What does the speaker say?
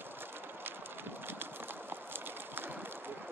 (no speech)